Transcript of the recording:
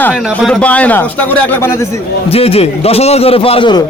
শুধু বায়না। 10টা করে 1 লাখ বানাতেছি। জি জি, 10,000 করে পার গরু।